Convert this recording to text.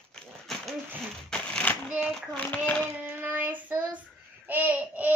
देखो मेरे नए शूज।